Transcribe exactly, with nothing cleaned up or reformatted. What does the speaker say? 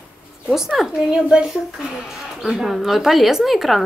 Вкусно? У нее большой. Угу. Ну и полезная икра.